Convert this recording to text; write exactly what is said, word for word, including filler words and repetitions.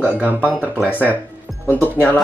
Nggak gampang terpeleset. Untuk nyala.